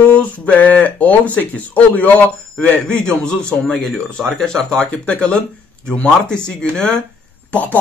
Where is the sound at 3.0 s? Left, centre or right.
Centre.